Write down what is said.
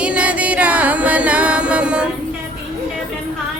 నది రామనామము. అండపిండ.